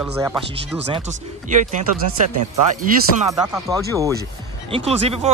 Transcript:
Aí a partir de 280, 270, tá? Isso na data atual de hoje. Inclusive, vou